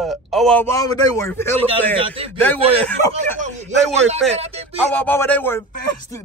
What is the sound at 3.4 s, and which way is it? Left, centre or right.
Speech, centre.